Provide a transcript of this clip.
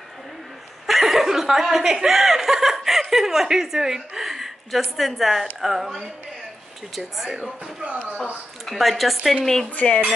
Vlogging. What are you doing? Justin's at jiu-jitsu. But Justin needs in.